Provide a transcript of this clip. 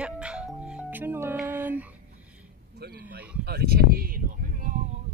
Tsuen Wan. 佢唔係啊，你 check in。